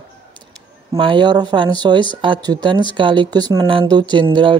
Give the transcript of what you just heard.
Mayor Francois, ajudan sekaligus menantu Jenderal.